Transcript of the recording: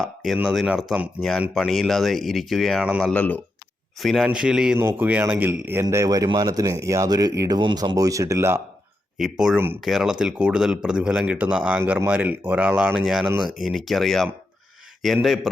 എന്നതിനർത്ഥം ഞാൻ പണിയില്ലാതെ ഇരിക്കുകയാണെന്നല്ലല്ലോ. ഫിനാൻഷ്യലി നോക്കുകയാണെങ്കിൽ എൻ്റെ വരുമാനത്തിന് യാതൊരു ഇടിവും സംഭവിച്ചിട്ടില്ല. ഇപ്പോഴും കേരളത്തിൽ കൂടുതൽ പ്രതിഫലം കിട്ടുന്ന ആങ്കർമാരിൽ ഒരാളാണ് ഞാനെന്ന് എനിക്കറിയാം. എൻ്റെ.